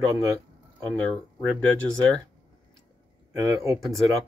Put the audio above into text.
On the ribbed edges there, and it opens it up.